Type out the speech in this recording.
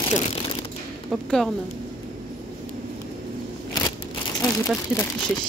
Popcorn. Ah, j'ai pas le prix d'afficher.